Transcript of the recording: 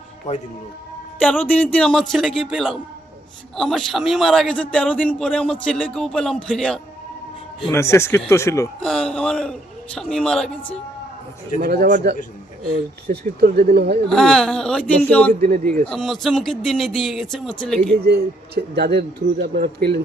কয়দিন হলো? 13 দিনের দিন আমার ছেলেকে পেলাম। আমার স্বামী মারা গেছে, 13 দিন পরে আমার ছেলেকেও পেলাম ফিরিয়া। মানে শেষকৃত্য ছিল। হ্যাঁ, আমার স্বামী মারা গেছে। মারা যাওয়ার শেষকৃত্য যেদিন হয় ওদিন? হ্যাঁ, ওই দিনকে। মৎস্যমুখীর দিনে দিয়ে গেছে। মৎস্যমুখের দিনে দিয়ে গেছে আমার ছেলেকে। এই যে যাদের থ্রুতে আপনারা পেলেন।